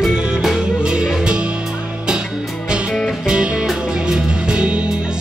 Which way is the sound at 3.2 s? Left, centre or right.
Centre.